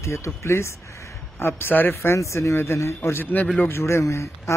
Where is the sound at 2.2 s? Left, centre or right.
Left.